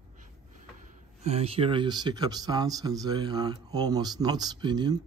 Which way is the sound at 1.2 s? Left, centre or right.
Centre.